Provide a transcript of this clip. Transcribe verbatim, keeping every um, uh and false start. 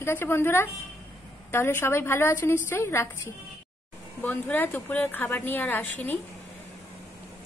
ঠিক আছে বন্ধুরা, তাহলে সবাই ভালো আছো নিশ্চয়ই, রাখছি। বন্ধুরা, দুপুরের খাবার নিয়ে আর আসিনি।